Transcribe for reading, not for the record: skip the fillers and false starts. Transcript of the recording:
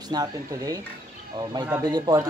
Natin today. Oh, may W40.